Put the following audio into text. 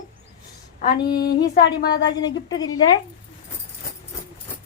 आणि ही साडी मला दाजीने गिफ्ट दिलेली आहे.